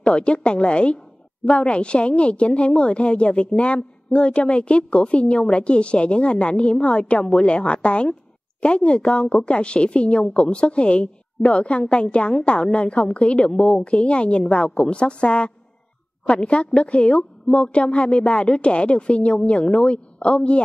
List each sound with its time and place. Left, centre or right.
0.0 s a woman's voice: left